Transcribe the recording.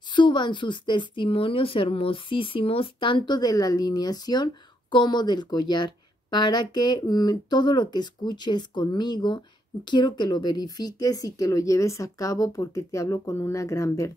Suban sus testimonios hermosísimos, tanto de la alineación como del collar, para que todo lo que escuches conmigo, quiero que lo verifiques y que lo lleves a cabo, porque te hablo con una gran verdad.